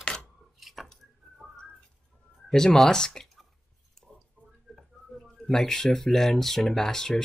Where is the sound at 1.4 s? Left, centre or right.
Centre.